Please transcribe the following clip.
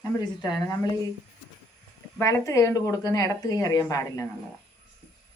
നമ്മുടെ ചിത്താണ് നമ്മൾ ഈ വലത്ത് കൈ കൊണ്ട് കൊടുക്കുന്ന ഇടത്ത് കൈ അറിയാൻ പാടില്ല എന്നുള്ളതാണ്.